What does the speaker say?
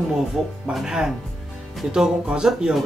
Mùa vụ bán hàng thì tôi cũng có rất nhiều.